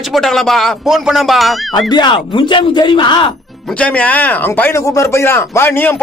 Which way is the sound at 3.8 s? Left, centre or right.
Centre.